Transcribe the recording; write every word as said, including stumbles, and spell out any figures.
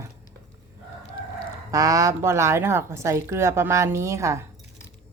ปลาบ่หลายนะคะก็ใส่เกลือประมาณนี้ค่ะ